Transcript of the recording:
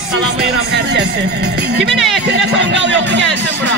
Salamlayıram hər kəsi. Kimin həyətində tonqal yoxdur, gəlsin bura.